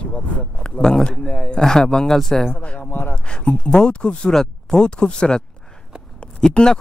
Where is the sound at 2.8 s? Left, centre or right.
Left.